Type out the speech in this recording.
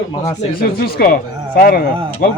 చూసుకో సార్.